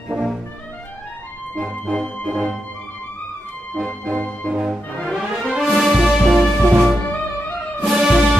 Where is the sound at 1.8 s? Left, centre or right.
Centre.